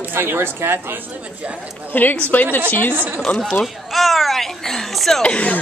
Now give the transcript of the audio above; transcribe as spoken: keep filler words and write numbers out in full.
Hey, where's Kathy? Can you explain the cheese on the floor? Alright, so.